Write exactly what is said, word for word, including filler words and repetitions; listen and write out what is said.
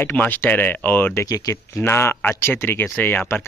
Master है। और देखिए कितना अच्छे तरीके से यहाँ पर।